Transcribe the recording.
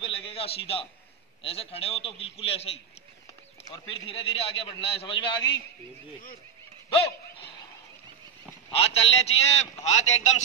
पे लगेगा सीधा, ऐसे खड़े हो तो बिल्कुल ऐसे ही, और फिर धीरे धीरे आगे बढ़ना है। समझ में आ गई? गो। हाथ चलने चाहिए, हाथ एकदम।